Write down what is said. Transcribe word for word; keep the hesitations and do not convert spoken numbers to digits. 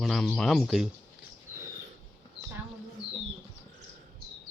પણ આમ આમ કર્યું. આમ.